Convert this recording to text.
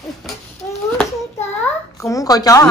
Con muốn coi chó. Con muốn coi chó.